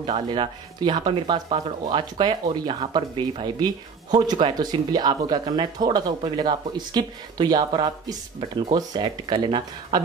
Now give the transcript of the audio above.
डाल लेना। तो यहाँ पर मेरे पास पासवर्ड आ चुका है और यहाँ पर वेरीफाई भी हो चुका है। तो सिंपली आपको क्या करना है, थोड़ा सा ऊपर मिलेगा आपको स्किप, तो यहाँ पर आप इस बटन को सेट कर लेना। अब।